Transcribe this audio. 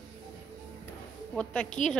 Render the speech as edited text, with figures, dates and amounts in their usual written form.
Вот такие же.